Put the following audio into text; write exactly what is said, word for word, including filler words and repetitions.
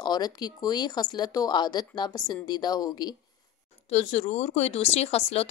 औरत की कोई खसलत व आदत नापसंदीदा होगी तो ज़रूर कोई दूसरी खसलत।